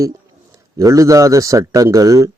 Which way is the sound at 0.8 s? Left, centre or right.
Right.